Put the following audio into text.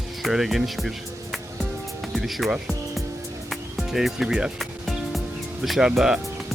Şöyle geniş bir girişi var. Keyifli bir yer. Dışarıda.